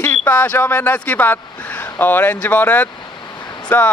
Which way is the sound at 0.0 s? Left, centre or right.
Centre.